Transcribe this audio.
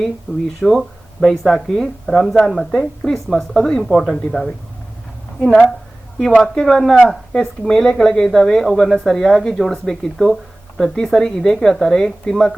ವಿಶು, ಬೈಸಾಖಿ, ರಂಜಾನ್ ಮತ್ತು ಕ್ರಿಸ್ಮಸ್, ಅದು ಇಂಪಾರ್ಟೆಂಟ್ ಇದ್ದಾವೆ. ಇನ್ನು ಈ ವಾಕ್ಯಗಳನ್ನು ಮೇಲೆ ಕೆಳಗೆ ಇದ್ದಾವೆ, ಅವುಗಳನ್ನು ಸರಿಯಾಗಿ ಜೋಡಿಸ್ಬೇಕಿತ್ತು. ಪ್ರತಿ ಸರಿ ಇದೇ ಕೇಳ್ತಾರೆ. ತಿಮ್ಮಕ್ಕ.